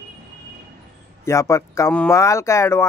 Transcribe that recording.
यहाँ पर कमाल का एडवांस।